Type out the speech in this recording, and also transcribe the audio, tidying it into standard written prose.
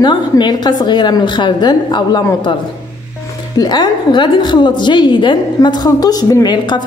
هنا معلقه صغيرة من الخردل او la moutarde. الآن غادي نخلط جيدا، ما تخلطوش بالمعلقه.